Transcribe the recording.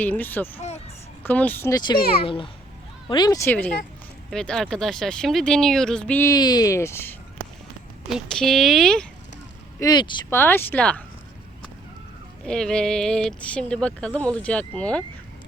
Yusuf. Evet. Kumun üstünde çevireyim onu. Oraya mı çevireyim? Evet arkadaşlar, şimdi deniyoruz. 1, 2, 3, başla. Evet, şimdi bakalım olacak mı?